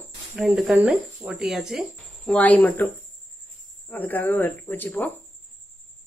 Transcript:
ரெண்டு கண்ணு ஒட்டியாச்சு. வாய் மட்டும் அதுக்காக வச்சுப்போம்.